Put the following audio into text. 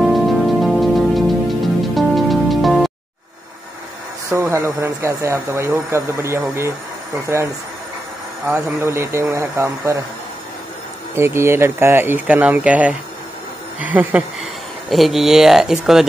So hello friends, कैसे हैं आप? तो भाई होप आप तो बढ़िया होंगे। तो फ्रेंड्स आज हम लोग लेटे हुए हैं काम पर। एक ये लड़का है, इसका नाम क्या है? एक ये है, इसको तो।